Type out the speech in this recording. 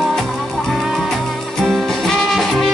(no speech)